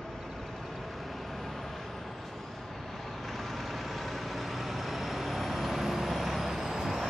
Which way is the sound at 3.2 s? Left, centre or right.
Centre.